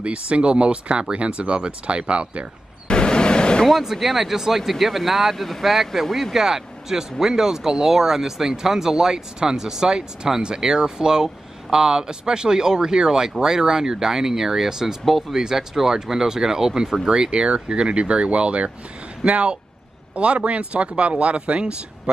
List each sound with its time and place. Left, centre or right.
0.0 s speech: right
2.9 s a sound: left
3.6 s speech: centre; by 22.1 s right